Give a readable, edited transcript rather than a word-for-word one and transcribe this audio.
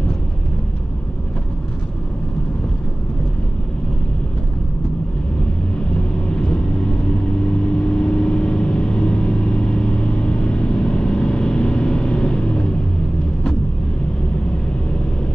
(no speech)